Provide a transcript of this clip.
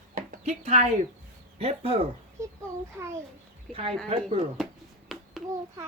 พริกไทย pepper พี่ปรุงไทย ไทย pepper ปรุงไท